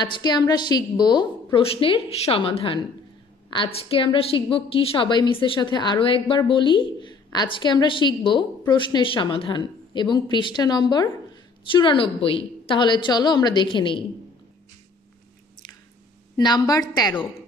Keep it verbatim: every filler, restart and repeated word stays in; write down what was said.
আজকে আমরা শিখব প্রশ্নের সমাধান। আজকে আমরা শিখব কি, সবাই মিসের সাথে আরও একবার বলি। আজকে আমরা শিখব প্রশ্নের সমাধান এবং পৃষ্ঠা নম্বর চুরানব্বই। তাহলে চলো আমরা দেখে নেই। নাম্বার তেরো।